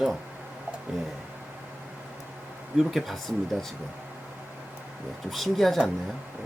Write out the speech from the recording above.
예. 이렇게 봤습니다, 지금. 예, 좀 신기하지 않나요?